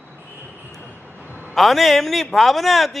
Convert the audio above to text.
અને એમની ભાવના હતી.